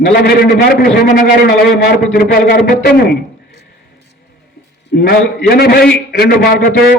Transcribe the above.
42 మార్కులు సోమన్న గారు, 40 మార్కులు తిరుపాల్ గారు, మొత్తము 82 మార్కులతో.